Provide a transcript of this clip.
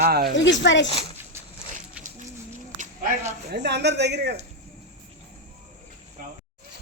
వెలిగించి పరేసి. అంటే అందరి దగ్గర కదా.